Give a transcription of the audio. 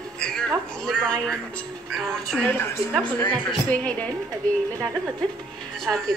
Tóc Ryan. Đây là một tiệm tóc mà Linda thường xuyên hay đến, tại vì Linda rất là thích tiệm.